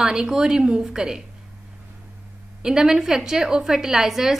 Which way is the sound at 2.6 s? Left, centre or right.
Centre.